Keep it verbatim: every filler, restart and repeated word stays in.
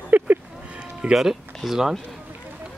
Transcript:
You got it? Is it on?